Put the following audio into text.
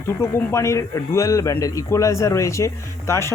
দুটো কোম্পানির ডুয়েল ব্যান্ডের ইকুয়ালাইজার রয়েছে। তার সাথে।